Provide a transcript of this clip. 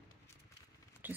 Just